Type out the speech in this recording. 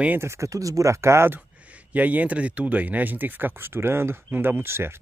Entra, fica tudo esburacado e aí entra de tudo aí, né? A gente tem que ficar costurando, não dá muito certo.